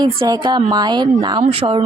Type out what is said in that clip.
জায়গা মায়ের নাম স্মরণ।